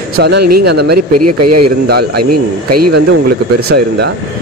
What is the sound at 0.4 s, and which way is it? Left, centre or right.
Speech, right.